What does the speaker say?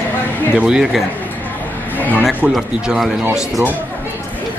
Devo dire che non è quello artigianale nostro.